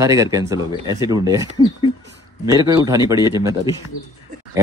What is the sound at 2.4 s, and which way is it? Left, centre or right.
Speech, centre.